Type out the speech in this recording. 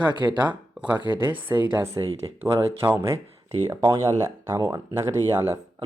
ခခဲတာဥခခဲတဲ့စေတာစေတယ်သူကတော့ချောင်းမယ်ဒီအပေါင်းရလက်ဒါမှမဟုတ် negative ရလက်။